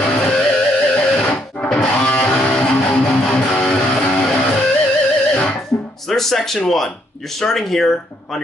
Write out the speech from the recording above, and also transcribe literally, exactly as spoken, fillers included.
So there's section one. You're starting here on your